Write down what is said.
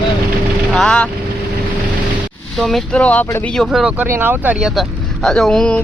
હા, તો મિત્રો, આપણે બીજો ફેરો કરીને આવતા રહ્યા હતા. આજે હું.